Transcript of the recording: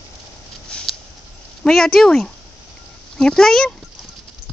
What y'all doing? Are you playing?